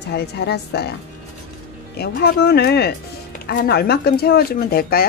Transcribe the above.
잘 자랐어요. 화분을 한 얼마큼 채워주면 될까요?